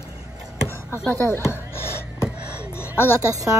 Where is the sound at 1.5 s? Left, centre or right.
Left.